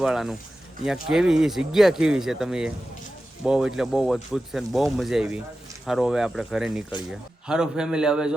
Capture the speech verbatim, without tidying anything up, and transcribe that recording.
વાળાનું અહીંયા કેવી એ જગ્યા કેવી છે તમે, બહુ એટલે બહુ અદ્ભુત છે ને બહુ મજા આવી. હારો, હવે આપણે ઘરે નીકળીએ. હારો ફેમિલી, હવે જો.